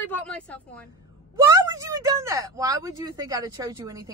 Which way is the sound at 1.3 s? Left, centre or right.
Centre.